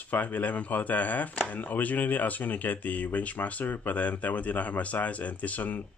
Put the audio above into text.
511 Polartec I have, and originally I was going to get the Rangemaster, but then that one did not have my size, and this one